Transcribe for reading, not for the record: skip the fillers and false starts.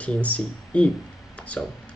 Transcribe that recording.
CE. So.